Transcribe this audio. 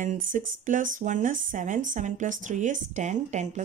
And 6 plus 1 is 7, 7 plus 3 is 10, 10 plus